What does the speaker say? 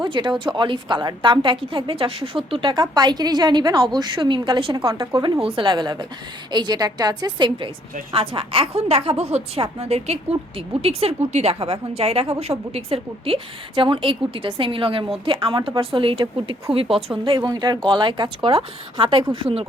যেটা হচ্ছে olive colour, দামটা একই থাকবে 470 টাকা। পাইকারি যা নেবেন অবশ্যই মিম কালেকশনে কন্ট্যাক্ট করবেন, হোলসেল অ্যাভেলেবেল। এই যেটা একটা আছে সেম প্রাইস। আচ্ছা, এখন দেখাবো হচ্ছে আপনাদেরকে কুর্তি, বুটিক্সের কুর্তি দেখাবো। এখন যাই দেখাবো সব বুটিক্সের কুর্তি। যেমন এই কুর্তিটা সেমি লং এর মধ্যে, আমার তো পার্সোনালি এইটা কুর্তি খুবই পছন্দ এবং এটার গলায় কাজ করা, হাতায় খুব সুন্দর।